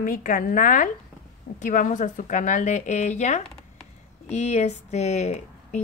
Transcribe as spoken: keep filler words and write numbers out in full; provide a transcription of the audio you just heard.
Mi canal. Aquí vamos a su canal de ella. Y este...